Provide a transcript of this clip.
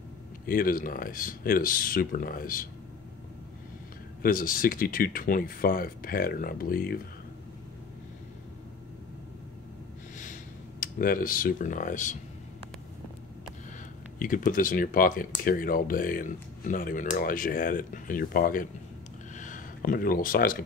It is nice. It is super nice. It is a 6225 pattern, I believe. That is super nice. You could put this in your pocket and carry it all day and not even realize you had it in your pocket. I'm going to do a little size comparison.